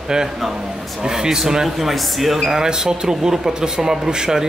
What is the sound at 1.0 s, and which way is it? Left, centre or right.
Speech, centre.